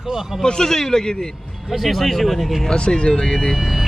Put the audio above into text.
په څه ځای ولګېدې؟ په څه ځای ولګېدې؟